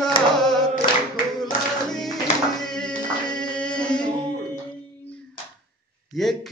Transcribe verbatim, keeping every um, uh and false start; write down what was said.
एक।